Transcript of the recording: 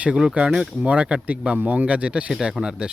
সেগুলোর কারণে মরা কার্তিক বা মঙ্গা যেটা, সেটা এখন আর দেশে।